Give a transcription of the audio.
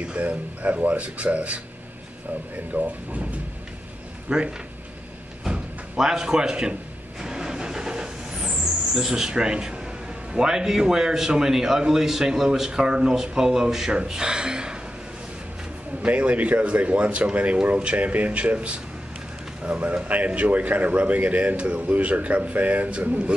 Them have a lot of success in golf. Great. Last question. This is strange. Why do you wear so many ugly St. Louis Cardinals polo shirts? Mainly because they've won so many world championships. And I enjoy kind of rubbing it into the loser Cub fans and the